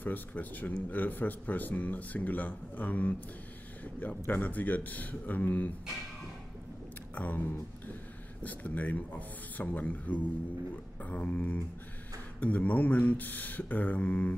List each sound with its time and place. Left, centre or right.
0.0 s speech: left
7.2 s speech: left